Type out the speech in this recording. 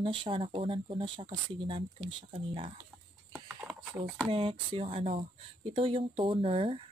Na siya, nakunan ko na siya kasi ginamit ko na siya kanina. So, next, yung ano, ito yung toner.